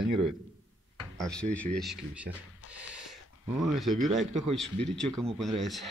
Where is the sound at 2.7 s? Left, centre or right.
Centre.